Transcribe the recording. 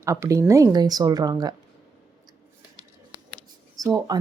அப்படின்னு இங்கே சொல்கிறாங்க. ஸோ.